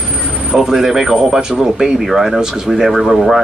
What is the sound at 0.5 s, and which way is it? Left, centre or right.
Speech, centre.